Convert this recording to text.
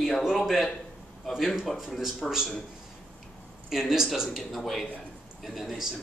A little bit of input from this person, and this doesn't get in the way then. And then they simply